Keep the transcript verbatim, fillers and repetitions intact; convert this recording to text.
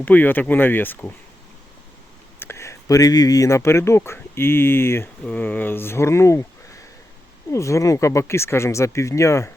Купив я таку навіску. Перевів її на передок і е, згорнув, ну, згорнув кабаки, скажімо, за півдня.